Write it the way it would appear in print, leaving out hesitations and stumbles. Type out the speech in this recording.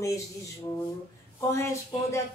Mês de junho corresponde a